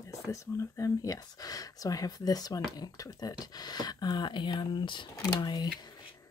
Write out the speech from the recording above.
Is this one of them? Yes. So I have this one inked with it. And my